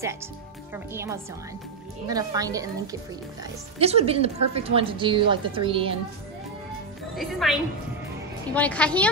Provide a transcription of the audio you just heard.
Set from Amazon. I'm gonna find it and link it for you guys. This would have been the perfect one to do like the 3D in. This is mine. You want to cut him?